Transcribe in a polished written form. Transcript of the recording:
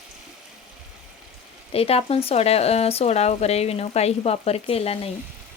तर इथं आपण सोडा वगैरे विनो काही वापर केला नाही.